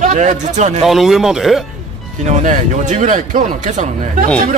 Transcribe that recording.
で、実はね、あの上まで昨日ね、4時ぐらい、今日の今朝のね、4時ぐらい。